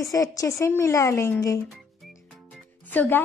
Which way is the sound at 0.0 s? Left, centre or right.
Left.